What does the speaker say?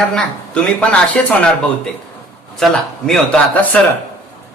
ना, तुम्ही पण असेच होणार बहुतेक. चला, मी होतो आता सरळ.